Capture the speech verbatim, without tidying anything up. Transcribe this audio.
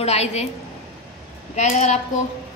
Eyes है। Guys अगर आपको।